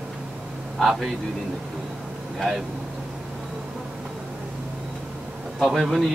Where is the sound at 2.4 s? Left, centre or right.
Centre.